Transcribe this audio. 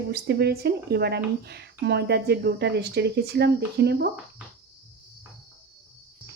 বুঝতে পেরেছেন। এবার আমি ময়দার যে ডোটা রেস্টে রেখেছিলাম দেখে নেব।